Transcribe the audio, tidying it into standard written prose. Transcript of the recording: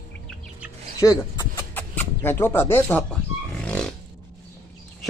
Chega. Já entrou pra dentro, rapaz?